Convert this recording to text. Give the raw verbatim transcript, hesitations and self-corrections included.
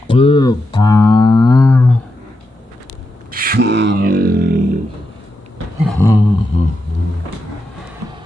Channel.